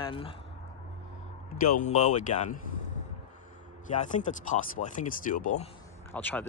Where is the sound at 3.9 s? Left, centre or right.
Left.